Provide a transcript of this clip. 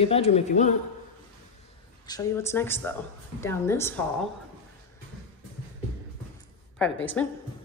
A bedroom if you want. I'll show you what's next though. Down this hall, private basement.